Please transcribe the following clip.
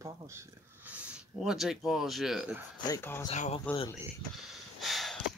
Paul shit. What Jake Paul shit? Jake Paul's how a bully.